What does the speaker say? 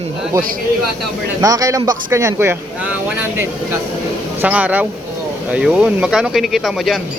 Ubos. Nakakailang box ka niyan, kuya? 100 plus. Isang araw? Oo. Ayun. Magkano kinikita mo dyan?